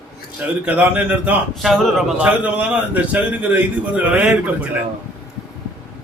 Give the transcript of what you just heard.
ஷஹரு கதான்னு என்ன அர்த்தம்? ஷஹ்ரு ரமதான். ஷஹரு ரமதானா இந்த ஷஹருங்கிற இது வந்து வரையறுக்கப்பட்டுச்சு.